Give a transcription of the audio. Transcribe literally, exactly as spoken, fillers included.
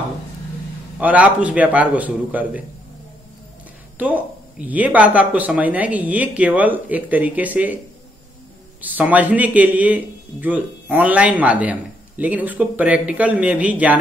हो और आप उस व्यापार को शुरू कर दें। तो ये बात आपको समझना है कि ये केवल एक तरीके से समझने के लिए जो ऑनलाइन माध्यम है, लेकिन उसको प्रैक्टिकल में भी जान।